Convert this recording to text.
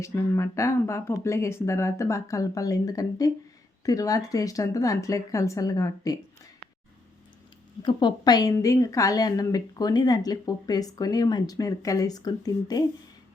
అనమాట. బాగా పప్పులోకి వేసిన తర్వాత బాగా కలపాలి, ఎందుకంటే తిరువాత టేస్ట్ అంతా దాంట్లోకి కలసాలి కాబట్టి. ఇంకా పప్పు అయింది. ఇంకా ఖాళీ అన్నం పెట్టుకొని దాంట్లోకి పప్పు వేసుకొని మంచి మిరపకాయలు వేసుకొని తింటే.